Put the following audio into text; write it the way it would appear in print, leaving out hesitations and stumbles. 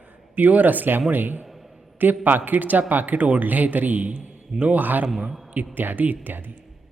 Pure असल्यामुळे ते पाकिटच्या पाकिट ओढले तरी नो हार्म इत्यादी इत्यादी.